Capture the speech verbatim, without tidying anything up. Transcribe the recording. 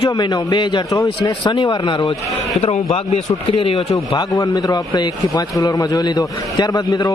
બીજો મહિનો બે હજાર ચોવીસને શનિવારના રોજ મિત્રો હું ભાગ બે શૂટ કરી રહ્યો છું. ભાગ વન મિત્રો આપણે એકથી પાંચ પિલરમાં જોઈ લીધો. ત્યારબાદ મિત્રો.